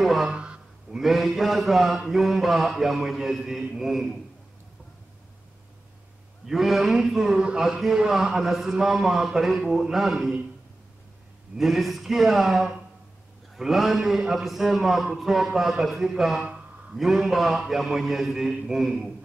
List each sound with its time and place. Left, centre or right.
0.0 s speech: centre
0.3 s speech: right
0.9 s mantra: centre
6.4 s a man's voice: centre
8.7 s mantra: centre
11.5 s mantra: centre